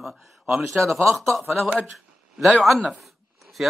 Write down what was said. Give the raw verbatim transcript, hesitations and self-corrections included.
ومن اجتهد فأخطأ فله أجر، لا يعنف. في.